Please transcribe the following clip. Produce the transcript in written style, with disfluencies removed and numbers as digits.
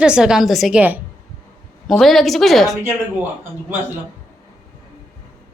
Sir কান্দতেছে কে? মোবাইলে কিছু কইছিস? আমি কেমনে ঘুমা? আমি ঘুমাইছিলাম।